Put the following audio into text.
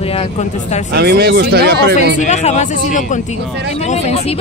Contestar. A mí me gustaría preguntar. Ofensiva jamás he sido contigo. Ofensiva.